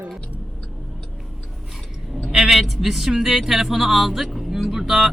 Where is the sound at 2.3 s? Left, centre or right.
Centre.